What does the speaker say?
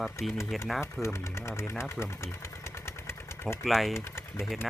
ว่าปีนี้เฮ็ดนาเพิ่มอีกเนาะครับเฮ็ดนาเพิ่มอีก6 ไร่ได้เฮ็ดนา